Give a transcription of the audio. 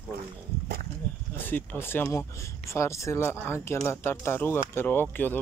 Sì, possiamo farsela anche alla tartaruga, però occhio.